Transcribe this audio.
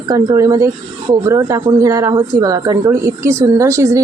कंटोळीमध्ये खोबरं टाकून घेणार आहोत. ही बघा, कंटोळी इतकी सुंदर शिजली.